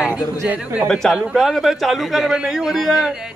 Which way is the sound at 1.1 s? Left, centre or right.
Centre.